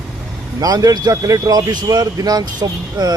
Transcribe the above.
नांदेडच्या कलेक्टर ऑफिसवर दिनांक